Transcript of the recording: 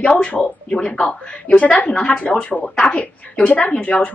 要求有点高，有些单品呢它只要求搭配，有些单品只要求。